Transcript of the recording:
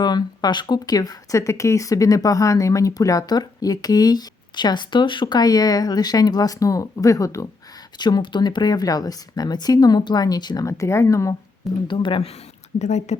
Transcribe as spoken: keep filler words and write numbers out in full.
Паж кубків — це такий собі непоганий маніпулятор, який часто шукає лишень власну вигоду, в чому б то не проявлялося, на емоційному плані чи на матеріальному. Ну, добре, давайте.